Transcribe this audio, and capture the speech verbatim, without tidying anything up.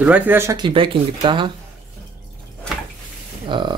دلوقتي ده شكل ال packing بتاعها.